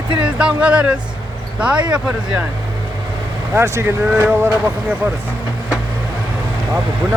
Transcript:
Getiririz, damgalarız. Daha iyi yaparız yani. Her şekilde de yollara bakım yaparız. Abi bu ne?